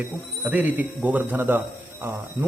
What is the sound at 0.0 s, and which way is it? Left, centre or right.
Speech, right.